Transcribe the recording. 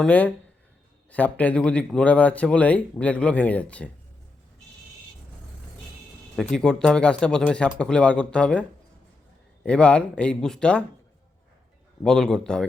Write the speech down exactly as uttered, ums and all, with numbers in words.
কারণে শ্যাপটা এদিক ওদিক নড়ে বেড়াচ্ছে বলেই ব্লেডগুলো ভেঙে যাচ্ছে। তো কী করতে হবে কাজটা, প্রথমে শ্যাপটা খুলে বার করতে হবে। এবার এই বুশটা বদল করতে হবে।